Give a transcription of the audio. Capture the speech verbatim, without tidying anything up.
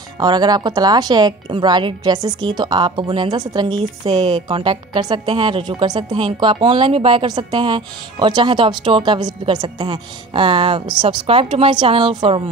और अगर आपको तलाश है एम्ब्रॉयडर्ड ड्रेसेस की तो आप बोनांज़ा सतरंगी से कांटेक्ट कर सकते हैं, रुजू कर सकते हैं। इनको आप ऑनलाइन भी बाय कर सकते हैं और चाहें तो आप स्टोर का विज़िट भी कर सकते हैं। Subscribe to my channel for।